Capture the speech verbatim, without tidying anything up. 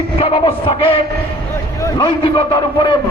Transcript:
শিক্ষা ব্যবস্থাকে নৈতিকতার উপরে।